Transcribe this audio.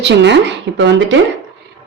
இப்போ வந்துட்டு.